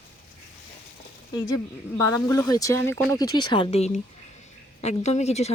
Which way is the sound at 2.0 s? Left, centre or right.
Centre.